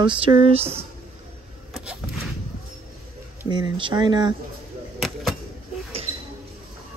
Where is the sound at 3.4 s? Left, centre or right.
Centre.